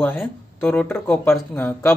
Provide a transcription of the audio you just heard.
है तो rotor copper कब।